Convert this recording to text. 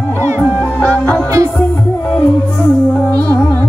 Aku sing berjuang.